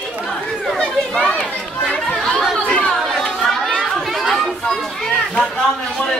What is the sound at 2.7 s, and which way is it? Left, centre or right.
Chatter, left.